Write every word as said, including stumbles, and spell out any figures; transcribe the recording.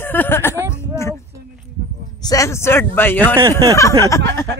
Censored ba yun?